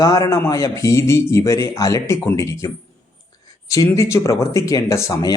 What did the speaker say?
അകാരണമായ ഭീതി ഇവരെ അലട്ടിക്കൊണ്ടിരിക്കും. ചിന്തിച്ചു പ്രവർത്തിക്കേണ്ട സമയം.